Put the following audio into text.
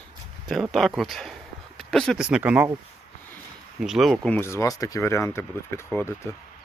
Та отак от. Підписуйтесь на канал. Можливо, комусь з вас такі варіанти будуть підходити.